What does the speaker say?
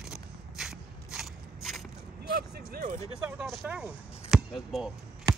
You up 6-0, nigga. Stop with all the fouling. That's ball.